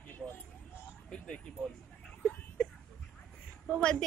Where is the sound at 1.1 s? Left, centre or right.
Centre.